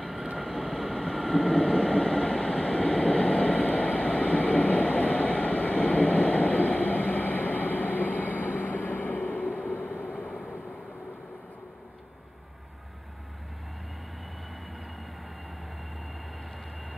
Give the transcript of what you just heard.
(no speech)